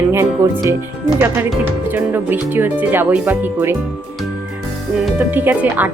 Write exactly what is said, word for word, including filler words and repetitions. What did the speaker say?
ঘ্যান করছে, কিন্তু যথারীতি প্রচণ্ড বৃষ্টি হচ্ছে, যাবোই বা কী করে। তো ঠিক আছে। আট।